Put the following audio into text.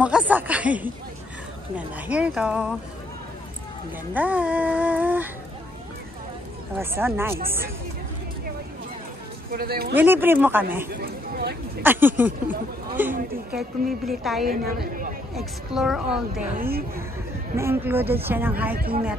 Makasakay. Ganda. Here you go. Ang ganda. It was so nice. Nilibre mo kami. Yung ticket, bumibili tayo ng Explore All Day na included siya ng hiking.